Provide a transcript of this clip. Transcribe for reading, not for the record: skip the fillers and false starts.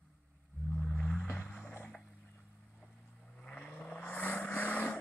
(no speech)